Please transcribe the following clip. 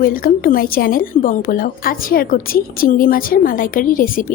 Welcome to my channel Bong Pulao. আজ share করছি চিংড়ি মাছের মালাইকারি রেসিপি।